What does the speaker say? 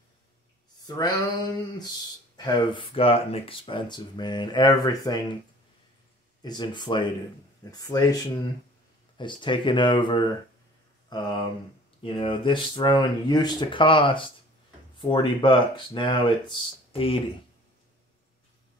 Thrones have gotten expensive, man. Everything is inflated. Inflation has taken over. You know, this throne used to cost 40 bucks. Now it's 80.